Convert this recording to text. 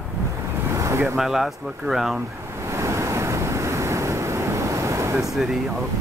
I'll get my last look around the city.